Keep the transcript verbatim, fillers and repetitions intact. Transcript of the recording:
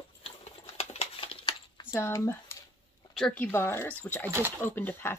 Some jerky bars, which I just opened a pack.